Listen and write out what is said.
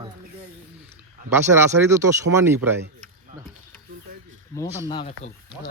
বাঁশের আষাঢ়ি তো তোর সমানই প্রায়। মমতার নাম একল।